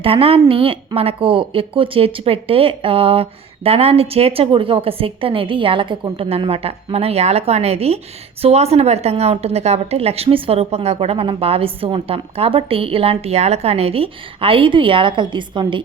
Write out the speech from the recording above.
ధనాన్ని మనకు ఎక్కువ చేర్చిపెట్టే ధనాన్ని చేర్చకూడగా ఒక శక్తి అనేది యాలకకు ఉంటుందన్నమాట. మనం యాలక అనేది సువాసన భరితంగా ఉంటుంది కాబట్టి లక్ష్మీ స్వరూపంగా కూడా మనం భావిస్తూ ఉంటాం. కాబట్టి ఇలాంటి యాలక అనేది 5 యాలకలు తీసుకోండి.